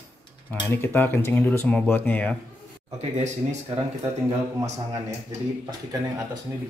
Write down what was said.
Nah, ini kita kencengin dulu semua bautnya ya. Oke guys, ini sekarang kita tinggal pemasangan ya. Jadi pastikan yang atas ini.